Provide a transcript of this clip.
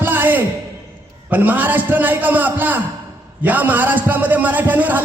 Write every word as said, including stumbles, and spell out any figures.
आहे, पण महाराष्ट्र नाही का मग आपला? या महाराष्ट्रामध्ये मराठ्यांवर.